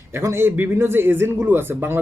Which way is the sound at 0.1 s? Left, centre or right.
Right.